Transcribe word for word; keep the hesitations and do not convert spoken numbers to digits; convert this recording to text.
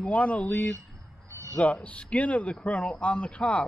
You want to leave the skin of the kernel on the cob.